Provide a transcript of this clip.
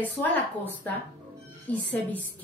Regresó a la costa y se vistió.